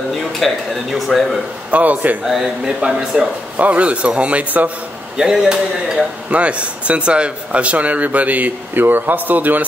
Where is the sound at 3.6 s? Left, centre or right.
Centre.